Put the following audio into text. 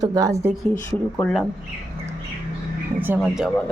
গাছ দেখিয়ে শুরু করলাম। এই যে আমার জবা।